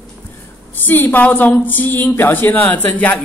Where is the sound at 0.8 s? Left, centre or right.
Left.